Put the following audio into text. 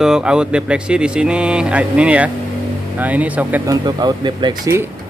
Untuk out defleksi di sini, ini ya. Nah, ini soket untuk out defleksi.